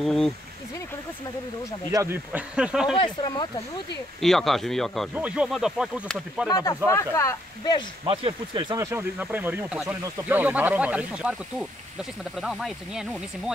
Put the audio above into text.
Izvini, koliko sam ja tebi dužna, dečko? 1500. Ovo je sramota, ljudi. I ja kažem, i ja kažem. Jo, jo, motherfucker, uzeo sam ti pare na brzaka. Motherfucker, beži. Mačker puckaj, samo još jednom da napravimo rimu, pošto oni non stop Yo, yo, motherfucker, mi smo u parku tu. Došli smo da prodamo majicu njenu, mislim moj.